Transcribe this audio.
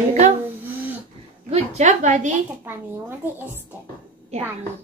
There you go. Good job, buddy. The bunny. What is the bunny?